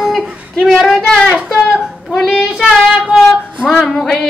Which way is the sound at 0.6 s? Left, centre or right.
Centre.